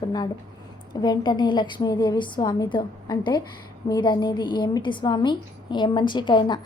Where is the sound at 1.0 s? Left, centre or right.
Centre.